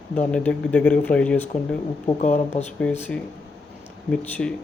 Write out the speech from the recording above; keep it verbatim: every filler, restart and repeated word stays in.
దాన్ని దగ్గ దగ్గరగా ఫ్రై చేసుకోండి. ఉప్పు, కారం, పసుపు వేసి, మిర్చి.